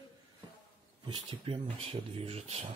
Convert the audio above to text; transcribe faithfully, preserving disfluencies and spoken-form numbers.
Постепенно все движется.